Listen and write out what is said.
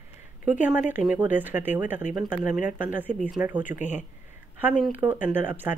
क्योंकि हमारे कीमे को रेस्ट करते हुए तकरीबन 15 से 20 मिनट हो चुके हैं। हम इनको अंदर अब सारे।